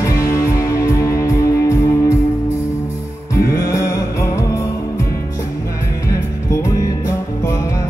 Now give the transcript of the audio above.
Yö on yksinäinen, puita palaa.